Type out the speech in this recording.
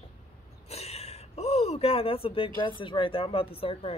Oh, God, that's a big message right there. I'm about to start crying.